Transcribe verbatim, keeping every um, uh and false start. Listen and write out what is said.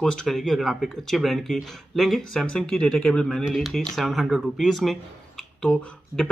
Cost करेगी अगर आप एक अच्छे ब्रांड की लेंगे। सैमसंग की डेटा केबल मैंने ली थी seven hundred rupees में, तो।